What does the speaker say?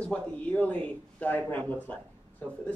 Is what the yearly diagram looks like. So for this